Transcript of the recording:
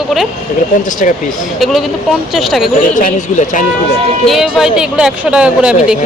করে? এগুলো 50 টাকা পিস। এগুলো কিন্তু 50 টাকা। এগুলো চাইনিজগুলো। বিয়ে বাড়িতে এগুলো 100 টাকা করে আমি দেখি।